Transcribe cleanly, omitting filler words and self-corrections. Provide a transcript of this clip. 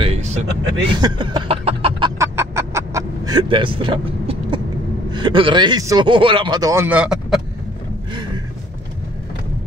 Race. Race. Destra. Race, oh la madonna.